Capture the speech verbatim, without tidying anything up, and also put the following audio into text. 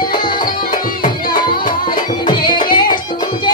मेघे तुझे.